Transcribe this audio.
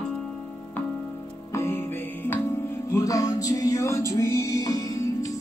Baby, hold on to your dreams.